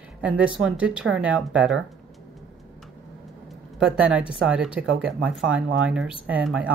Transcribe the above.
And this one did turn out better. But then I decided to go get my fineliners and my